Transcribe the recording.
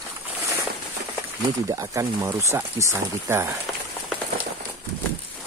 Ini tidak akan merusak pisang kita.